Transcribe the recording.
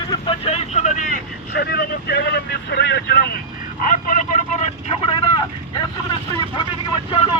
జీవింపచేయుచున్నది. శరీరము కేవలం నిష్ప్రయోజనం. ఆత్మల కొరకు రక్షకుడైన యేసుక్రీస్తు ఈ భూమికి వచ్చాడు.